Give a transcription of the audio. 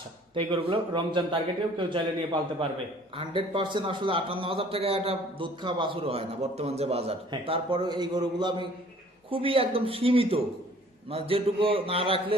তো এই গরুগুলো রমজান টার্গেটেও কেউ চাইলে নিয়ে পালতে পারবে। 100% আসলে 58,000 টাকায় একটা দুধ খাওয়া বাছুর হয় না বর্তমান যে বাজার। তারপরে এই গরুগুলো আমি খুবই একদম সীমিত, মানে যেটুকু না রাখলে।